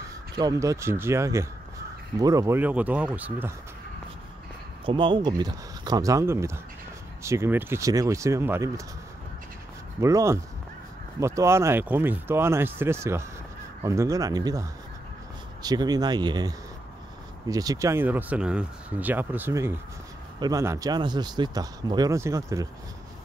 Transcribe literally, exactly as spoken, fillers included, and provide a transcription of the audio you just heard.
좀 더 진지하게 물어보려고도 하고 있습니다. 고마운 겁니다. 감사한 겁니다. 지금 이렇게 지내고 있으면 말입니다. 물론 뭐 또 하나의 고민, 또 하나의 스트레스가 없는 건 아닙니다. 지금 이 나이에 이제 직장인으로서는 이제 앞으로 수명이 얼마 남지 않았을 수도 있다, 뭐 이런 생각들을.